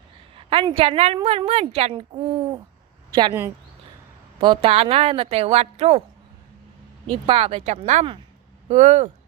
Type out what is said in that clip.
อันชั้นนั้นเหมือนชั้นกู ชั้นพ่อท่านให้มาแต่วัดโต นี่พาไปจำนำ เออ